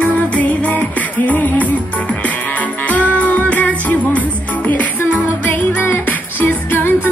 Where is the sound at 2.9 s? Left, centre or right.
Left.